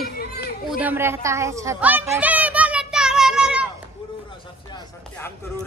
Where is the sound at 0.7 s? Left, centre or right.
Centre.